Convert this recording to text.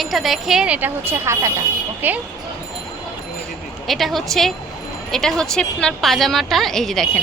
এটা দেখেন, এটা হচ্ছে হাতাটা, ওকে। এটা হচ্ছে আপনার পাজামাটা, এই যে দেখেন।